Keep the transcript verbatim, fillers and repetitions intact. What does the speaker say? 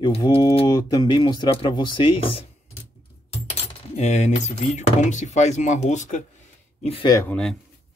Eu vou também mostrar para vocês é, nesse vídeo como se faz uma rosca em ferro, né?